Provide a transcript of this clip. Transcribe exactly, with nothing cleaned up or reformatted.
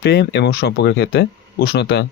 প্রেম এবং সম্পর্কের ক্ষেত্রে উষ্ণতা।